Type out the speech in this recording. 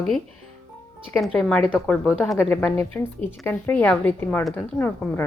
Chicken fry ಮಾಡಿ ತೊಗೊಳ್ಬೋದು. ಹಾಗಾದರೆ ಬನ್ನಿ ಫ್ರೆಂಡ್ಸ್, ಈ ಚಿಕನ್ ಫ್ರೈ ಯಾವ ರೀತಿ ಮಾಡೋದು ಅಂತ ನೋಡ್ಕೊಂಬರೋಣ.